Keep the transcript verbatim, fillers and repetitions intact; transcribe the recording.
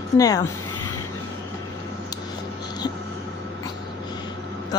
Now,